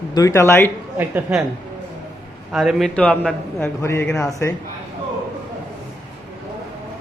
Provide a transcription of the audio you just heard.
দুইটা লাইট, একটা ফ্যান, আর এমনি তো আপনার ঘড়ি এখানে আছে।